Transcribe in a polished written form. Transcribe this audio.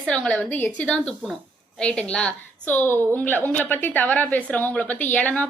பேசுகிறவங்கள வந்து எச்சி தான் துப்பணும், ரைட்டுங்களா? ஸோ உங்களை பற்றி தவறாக பேசுகிறவங்க, உங்களை பற்றி ஏளனமாக.